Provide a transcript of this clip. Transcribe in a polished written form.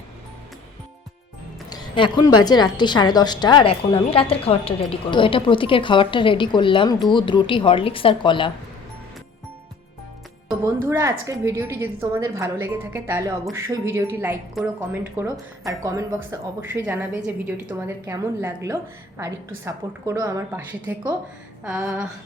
এখন বাজে রাত্রি 10:30, আর এখন আমি রাতের খাবারটা রেডি করব। তো এটা প্রতীকের খাবারটা রেডি করলাম, দুধ, রুটি, হরলিক্স আর কলা। তো বন্ধুরা, আজকের ভিডিওটি যদি তোমাদের ভালো লেগে থাকে তাহলে অবশ্যই ভিডিওটি লাইক করো, কমেন্ট করো, আর কমেন্ট বক্সে অবশ্যই জানাবে যে ভিডিওটি তোমাদের কেমন লাগলো, আর একটু সাপোর্ট করো, আমার পাশে থেকো।